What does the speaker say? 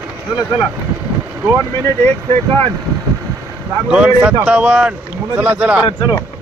चला चला, 2 minute 1 second. चांगला वेळ एकदम. 2:57. चला चला. चलो.